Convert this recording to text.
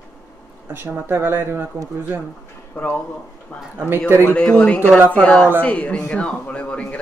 Lasciamo a te, Valeria, una conclusione. Provo, ma a mettere il punto alla parola. Sì, no, volevo ringraziare.